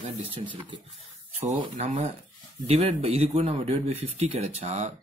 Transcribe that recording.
தான் டிஸ்டன்ஸ் இருக்குது. ஸோ நம்ம டிவைட் பை இது கூட நம்ம டிவைட் பை 50 கிடைச்சா.